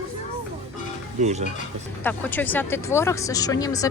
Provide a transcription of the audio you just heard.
Дуже. Так, хочу взяти творог, Сашунім за.